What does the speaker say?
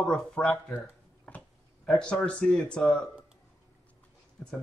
Refractor. XRC, it's a